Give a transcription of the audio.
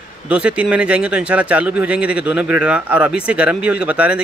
2 से 3 महीने जाएंगे तो इंशाल्लाह चालू भी हो जाएंगे। देखिए दोनों ब्रीडर और अभी से गर्म भी हो बता रहे हैं।